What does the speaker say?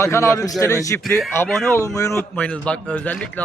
Hakan abim sitenin çiftliği. Abone olmayı unutmayınız. Bak özellikle.